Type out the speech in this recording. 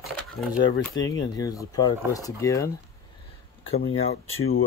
There's everything, and here's the product list again. Coming out to